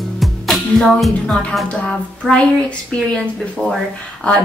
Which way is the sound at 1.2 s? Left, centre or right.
Centre.